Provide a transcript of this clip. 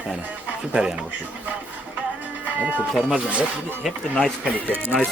Yani süper yani bakın. Abi kurtarmaz yani. Hep de nice kalite. Nice.